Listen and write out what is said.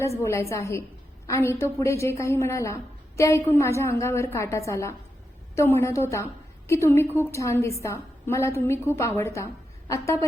बोलायचं आहे. आणि तो पुढे जे काही म्हणाला ते ऐकून माझ्या अंगावर काटाच आला. तो म्हणत होता की तुम्ही खूप छान दिसता, मला तुम्ही खूप आवडता. आत्तापर्यंत.